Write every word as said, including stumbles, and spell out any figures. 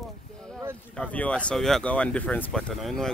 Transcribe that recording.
Viewers, so we are going one different spot now. You know.